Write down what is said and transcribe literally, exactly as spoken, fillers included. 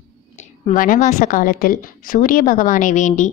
வனவாச காலத்தில் சூரிய பகவானை வேண்டி.